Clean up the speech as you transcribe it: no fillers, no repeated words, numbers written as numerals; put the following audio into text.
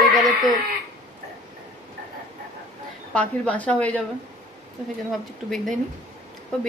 গেলে তো পাখির বাসা হয়ে যাবে, তো সেই জন্য ভাবছি একটু বেঁধে নিই। তো।